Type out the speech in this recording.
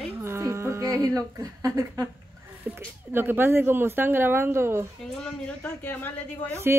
Sí, porque ahí lo carga. Lo que pasa es que como están grabando. En unos minutos que además les digo yo. Sí.